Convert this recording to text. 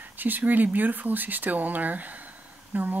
She's really beautiful. She's still on her normal